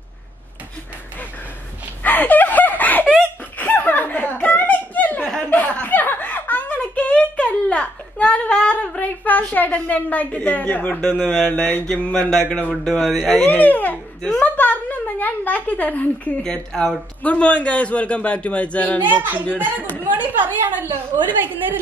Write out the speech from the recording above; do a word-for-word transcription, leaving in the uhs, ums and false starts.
അങ്ങനെ കേക്കല്ല, ഞാൻ വേറെ ബ്രേക്ക്ഫാസ്റ്റ് ആയിട്ട് എന്താ ഉണ്ടാക്കി എനിക്ക് തരാം. ഫുഡൊന്നും വേണ്ട, എനിക്ക് ഉമ്മ ഉണ്ടാക്കണ ഫുഡ് മതി. I hate you. Just ഉമ്മ പറഞ്ഞ ഞാൻ ഉണ്ടാക്കി തരാം എനിക്ക്. Get out. Good morning guys, welcome back to my channel. Good morning പറയാണല്ലോ, ഒരു വൈകുന്നേരം.